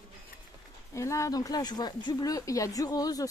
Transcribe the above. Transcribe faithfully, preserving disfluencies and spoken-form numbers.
Et là, donc là, je vois du bleu, il y a du rose.